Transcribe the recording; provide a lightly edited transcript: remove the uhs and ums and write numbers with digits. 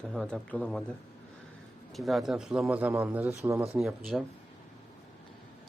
Daha adapte olamadı. Ki zaten sulama zamanları, sulamasını yapacağım.